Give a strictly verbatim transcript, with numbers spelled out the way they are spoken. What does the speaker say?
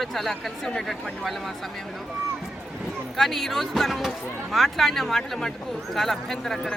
చాలా కలిసి ఉండేటటువంటి వాళ్ళం ఆ సమయంలో. కానీ ఈరోజు తను మాట్లాడిన మాటల మటుకు చాలా అభ్యంతరకరంగా.